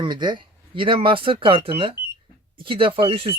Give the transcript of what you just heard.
De yine master kartını iki defa üst üste.